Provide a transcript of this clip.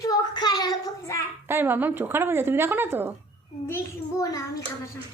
চোখ খারাপ হয়ে যায়। তাই মাম্মাম চোখ খারাপ হয়ে যায়, তুমি দেখো না তো? দেখবো না আমি খাবার সময়।